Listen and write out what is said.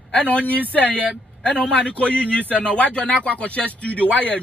Ɛna ɔnyinsɛn yɛ, ɛna ɔmo ani kɔ yi nyinsɛn no, wadwo no akɔhyɛ studio wayɛ.